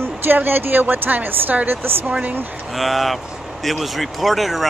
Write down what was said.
Do you have any idea what time it started this morning? It was reported around.